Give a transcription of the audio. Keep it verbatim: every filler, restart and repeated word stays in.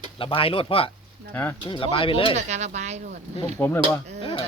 ระบายโลดพ่อ ฮะ อืมระบายไปเลย แล้วก็ระบายโลด ผมผมเลยบ่ เออ